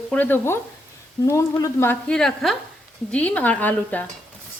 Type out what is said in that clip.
করে দেবো নুন হলুদ মাখিয়ে রাখা ডিম আর আলুটা।